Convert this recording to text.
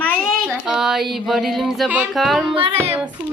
Ay, varilimize bakar mısınız?